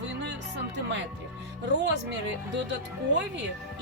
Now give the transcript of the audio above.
Сантиметрів. Розміри додаткові.